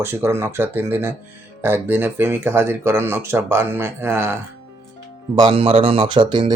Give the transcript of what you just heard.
বশীকরণ নকশা 3 দিনে, একদিনে প্রেমিকা হাজির করার নকশা, বান মারানোর নকশা 3 দিনে।